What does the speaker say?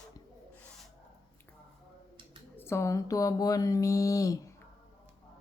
สองตัวบนมี